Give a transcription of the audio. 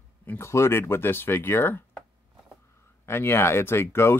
Included with this figure. And yeah, it's a Go